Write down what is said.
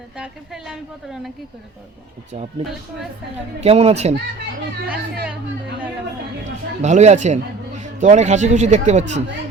তাকে ফেলে আমি প্রতারণা কি করে করবো? আচ্ছা, আপনি ওয়ালাইকুম আসসালাম। কেমন আছেন? আছি আলহামদুলিল্লাহ, আল্লাহ ভালো। ভালোই আছেন তো? অনেক হাসি খুশি দেখতে পাচ্ছি।